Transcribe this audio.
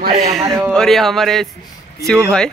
और ये हमारे शिव भाई।